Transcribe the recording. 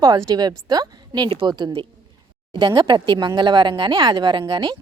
Positive వైబ్స్తో నిండిపోతుంది. ఈ విధంగా ప్రతి మంగళవారం కానీ ఆదివారం కానీ.